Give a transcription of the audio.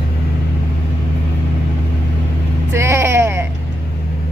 Te.